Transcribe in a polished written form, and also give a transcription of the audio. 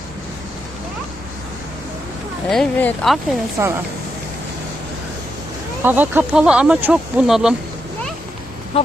Evet, aferin sana. Hava kapalı ama çok bunalım.